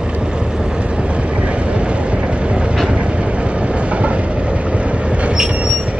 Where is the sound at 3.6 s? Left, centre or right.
Right.